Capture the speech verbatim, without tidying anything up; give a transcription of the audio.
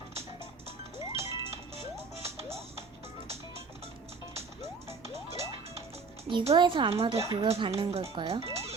이거에서 아마도 그걸 받는 걸까요?